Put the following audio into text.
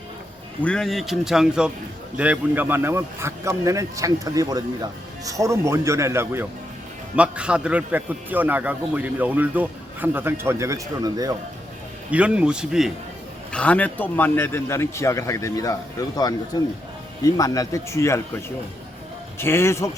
우리는 이 김창섭 네 분과 만나면 밥값 내는 장타들이 벌어집니다. 서로 먼저 내려고요. 막 카드를 뺏고 뛰어나가고 뭐 이럽니다. 오늘도 한바탕 전쟁을 치렀는데요. 이런 모습이 다음에 또 만나야 된다는 기약을 하게 됩니다. 그리고 더한 것은 이 만날 때 주의할 것이요. 계속.